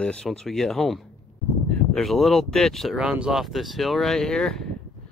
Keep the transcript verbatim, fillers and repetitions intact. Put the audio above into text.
This once we get home. There's a little ditch that runs off this hill right here.